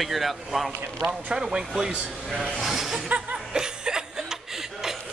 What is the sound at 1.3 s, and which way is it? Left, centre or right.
Speech, centre.